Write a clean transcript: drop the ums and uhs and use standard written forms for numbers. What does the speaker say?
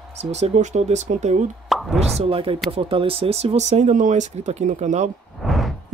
Se você gostou desse conteúdo, deixe seu like aí para fortalecer. Se você ainda não é inscrito aqui no canal,